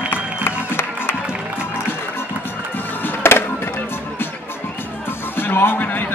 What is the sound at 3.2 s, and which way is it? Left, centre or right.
Music, left.